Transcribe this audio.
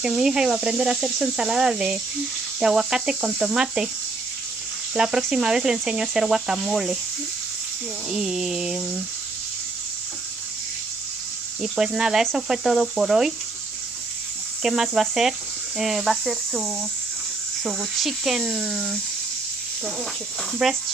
Que mi hija iba a aprender a hacer su ensalada de aguacate con tomate. La próxima vez le enseño a hacer guacamole. Y pues nada, eso fue todo por hoy. ¿Qué más va a hacer? Va a ser su chicken breast.